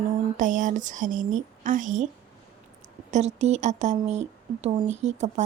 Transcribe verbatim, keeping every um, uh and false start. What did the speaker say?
बनवून तयार झालेली आहे. तर ती आता मी दोन्ही कपां.